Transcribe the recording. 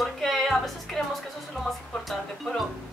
Porque a veces creemos que eso es lo más importante, pero